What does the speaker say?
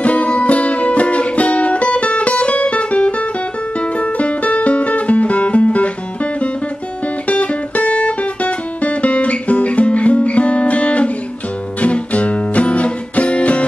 (no speech)